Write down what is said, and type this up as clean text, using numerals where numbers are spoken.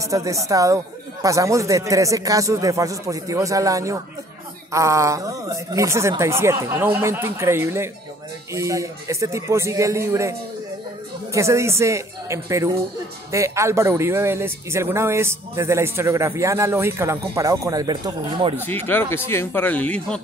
De Estado, pasamos de 13 casos de falsos positivos al año a 1067, un aumento increíble, y este tipo sigue libre. ¿Qué se dice en Perú de Álvaro Uribe Vélez? Y si alguna vez desde la historiografía analógica lo han comparado con Alberto Fujimori. Sí, claro que sí, hay un paralelismo.